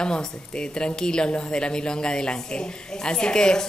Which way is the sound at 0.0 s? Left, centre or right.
Left.